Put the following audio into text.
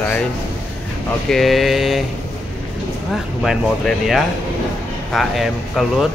Oke, wah lumayan modern ya. KM Kelud.